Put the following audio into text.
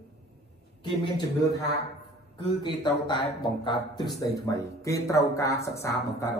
គេមានជំនឿថាគឺគេត្រូវតែបង្កើតទ្រឹស្ដីថ្មីគេត្រូវការសិក្សាបង្កើត។